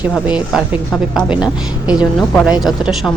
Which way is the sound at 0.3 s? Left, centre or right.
Centre.